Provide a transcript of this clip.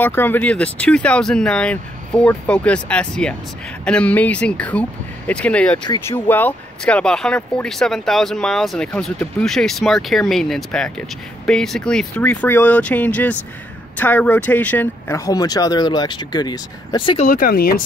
Walk around video of this 2009 Ford Focus SES. An amazing coupe. It's gonna treat you well. It's got about 147,000 miles and it comes with the Boucher SmartCare maintenance package. Basically 3 free oil changes, tire rotation, and a whole bunch of other little extra goodies. Let's take a look on the inside.